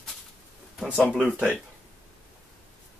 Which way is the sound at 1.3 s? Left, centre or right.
Centre.